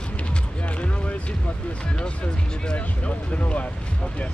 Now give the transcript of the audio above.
Yeah, I don't know where is it, but yes, also in the direction. I don't know where. But yes.